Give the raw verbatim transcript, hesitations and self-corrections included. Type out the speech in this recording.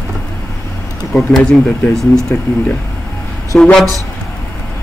Recognizing that there is mistake in there. So what?